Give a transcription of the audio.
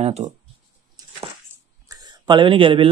නැතුව. පළවෙනි ගැලපිල්ල.